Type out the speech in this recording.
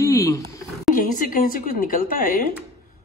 यहीं से कहीं से कुछ निकलता है।